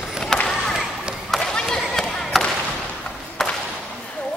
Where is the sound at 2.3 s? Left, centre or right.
Centre.